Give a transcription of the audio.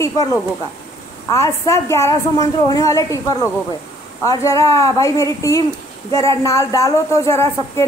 Tipper लोगों का। आज सब 1100 मंत्र होने वाले टीपर लोगों पे। और जरा भाई मेरी टीम जरा नाल डालो तो जरा सबके।